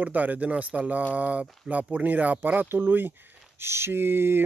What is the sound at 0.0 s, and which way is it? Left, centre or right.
Speech, right.